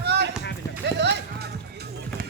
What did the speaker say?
เล่นเลย